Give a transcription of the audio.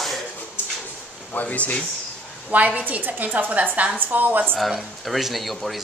YBT. YBT, can you tell us what that stands for? Originally, Your Body's